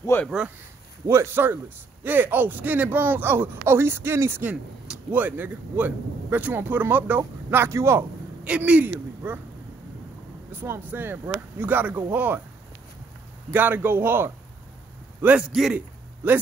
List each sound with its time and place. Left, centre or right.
0.1 s speech: left
1.0 s speech: right
4.5 s a sound: centre
5.1 s speech: right
8.5 s a man's voice: centre
10.5 s speech: right
13.5 s speech: right
15.2 s a man's voice: centre